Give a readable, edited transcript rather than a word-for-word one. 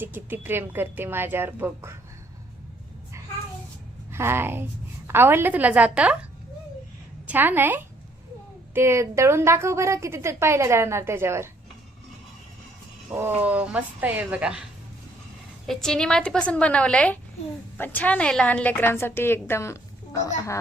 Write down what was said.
ती किती प्रेम करते माझ्यावर बघ. हाय, आवडलं तुला जात? छान आहे. ते दळून दाखव बरं, किती ते पाहिलं दळणार त्याच्यावर. हो, मस्त आहे बघा. हे चिनी मातीपासून बनवलंय, पण छान आहे लहान लेकरांसाठी एकदम. हा.